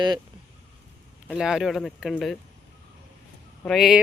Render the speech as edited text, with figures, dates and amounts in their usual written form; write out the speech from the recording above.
എല്ലാവരും അവിടെ നിൽക്കുന്നുണ്ട്. കുറേ.